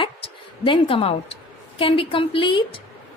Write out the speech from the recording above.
Then come out. Can we complete?